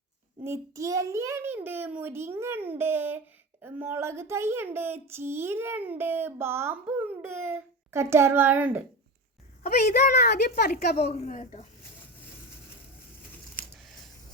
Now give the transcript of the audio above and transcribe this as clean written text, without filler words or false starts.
നിത്യകല്യാണി ഉണ്ട്, മുരിങ്ങ ഉണ്ട്, മുളക് തൈ ഉണ്ട്, ചീര ഉണ്ട്, ബാമ്പുണ്ട്, കറ്റാർവാഴ ഉണ്ട്. അപ്പൊ ഇതാണ് ആദ്യം പറിക്കാൻ പോകുന്നത് കേട്ടോ.